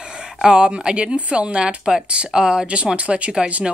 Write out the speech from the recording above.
I didn't film that, but just want to let you guys know.